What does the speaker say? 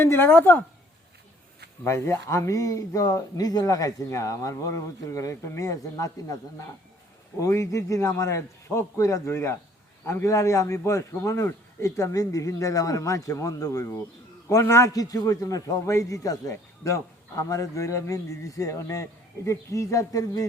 মেহেন্দি লাগাও তো। ভাই যে আমি তো নিজে লাগাইছি না, আমার বড় পুত্রের ঘরে একটা মেয়ে আছে, নাতিন আছে না, ওই দিন আমার শখ কইরা ধইরা আমি বলি, আরে আমি বয়স্ক মানুষ, এটা মেহেন্দি ফিন্দাইলে আমার মানুষে মন্দ কইব। ক না কিছু কইতো না, সবাই দিতাছে, দাও আমারে ধইরা মেহেন্দি দিছে। মানে এটা কি জাতের মেহেন্দি?